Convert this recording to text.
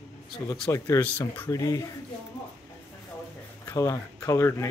So it looks like there's some pretty colored